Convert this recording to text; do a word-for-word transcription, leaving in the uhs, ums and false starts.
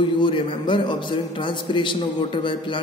You remember observing transpiration of water by plant.